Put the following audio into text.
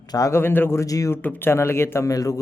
ರಾಘವೇಂದ್ರ ಗುರುಜಿ YouTube ಚಾನಲ್ಗೆ ತಮ್ಮೆಲ್ರಿಗೂ.